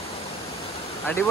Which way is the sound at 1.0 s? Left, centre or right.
Centre.